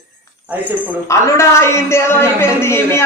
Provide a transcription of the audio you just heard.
అయితే ఇప్పుడు అల్లుడా అయింది ఏదో అయిపోయింది. మీ.